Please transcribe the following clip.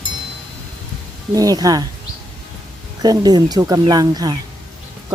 นี่ค่ะ เครื่องดื่มชูกำลังค่ะ